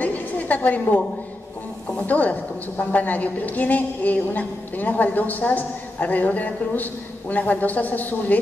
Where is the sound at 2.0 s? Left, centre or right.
Left.